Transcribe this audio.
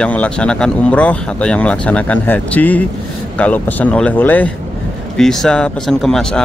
Yang melaksanakan umroh atau yang melaksanakan haji, kalau pesan oleh-oleh bisa pesan ke Mas.